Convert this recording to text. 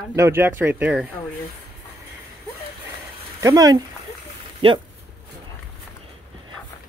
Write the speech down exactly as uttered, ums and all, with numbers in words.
No, Jack's right there. Oh, he is. Come on. Yep.